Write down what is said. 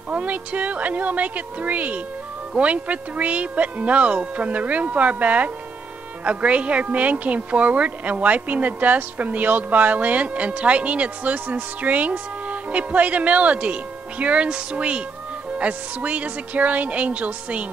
Only two, and who'll make it three? Going for three, but no, from the room far back, a gray-haired man came forward, and wiping the dust from the old violin and tightening its loosened strings, he played a melody, pure and sweet, as sweet as a caroling angel sings.